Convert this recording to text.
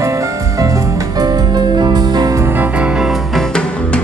(no speech)